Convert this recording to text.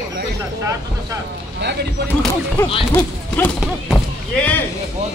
ये।